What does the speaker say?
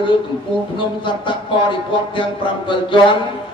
លើកំពូលភ្នំសត្តបរិភ័ពទាំង7ជាន់។